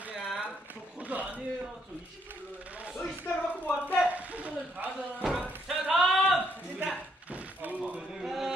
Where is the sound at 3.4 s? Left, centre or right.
Left.